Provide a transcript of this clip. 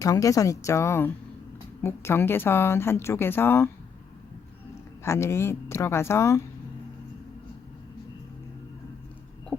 경계선 있죠. 목 경계선 한쪽에서 바늘이 들어가서 코